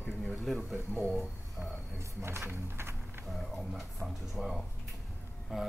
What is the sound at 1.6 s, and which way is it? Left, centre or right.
Speech, right.